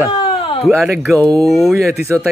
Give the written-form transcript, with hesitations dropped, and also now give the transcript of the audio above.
Bu ane go ya disotek.